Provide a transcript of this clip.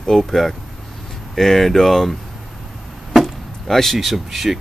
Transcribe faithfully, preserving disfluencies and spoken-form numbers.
OPEC, and um, I see some shit.